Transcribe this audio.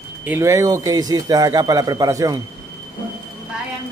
Y luego, ¿qué hiciste acá para la preparación? Vaya.